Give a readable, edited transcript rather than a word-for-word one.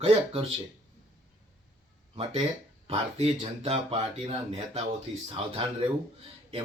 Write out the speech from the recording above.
કયક કરશે. માટે ભારતીય જનતા પાર્ટીના નેતાઓથી સાવધાન રહેવું.